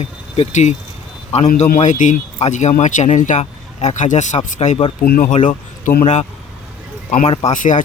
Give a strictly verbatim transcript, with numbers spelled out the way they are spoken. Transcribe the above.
একটি আনন্দময় দিন। আজকে আমার চ্যানেলটা এক হাজার সাবস্ক্রাইবার পূর্ণ হলো। তোমরা আমার পাশে।